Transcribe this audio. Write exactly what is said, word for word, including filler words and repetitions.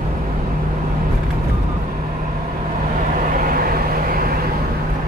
(no speech)